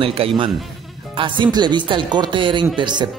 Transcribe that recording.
El caimán. A simple vista el corte era imperceptible.